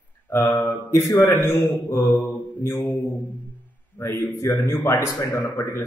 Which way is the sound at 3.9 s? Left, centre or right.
Left.